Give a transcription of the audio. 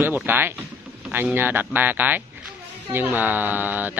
Một cái. Anh đặt 3 cái nhưng mà.